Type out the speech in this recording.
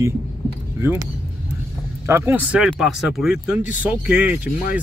Viu? Aconselho passar por aí, tanto de sol quente, mas